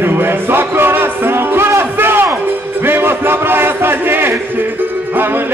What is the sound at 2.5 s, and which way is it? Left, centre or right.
Music, right.